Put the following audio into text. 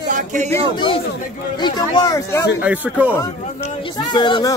Eat the words. Hey, Shakur, you said it.